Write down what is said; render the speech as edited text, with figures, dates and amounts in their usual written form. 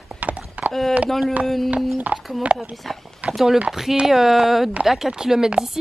Dans le... Comment on peut appeler ça? Dans le pré à 4 km d'ici.